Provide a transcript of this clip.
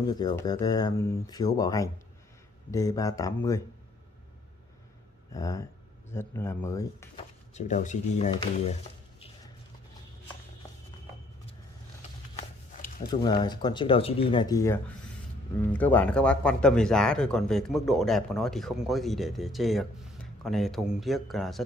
Như kiểu cái phiếu bảo hành D380. Đấy, rất là mới. Chiếc đầu CD này thì nói chung là con chiếc đầu CD này thì cơ bản là các bác quan tâm về giá thôi, còn về cái mức độ đẹp của nó thì không có gì để chê được. Con này thùng thiết là rất.